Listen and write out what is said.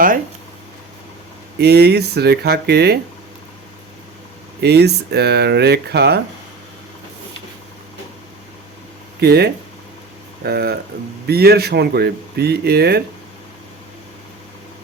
H রেখাকে B এর সমান করে, বি এর।